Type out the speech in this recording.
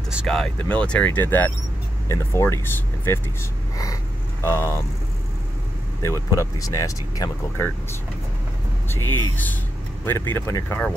The sky. The military did that in the 40s and 50s. They would put up these nasty chemical curtains. Jeez. Way to beat up on your car.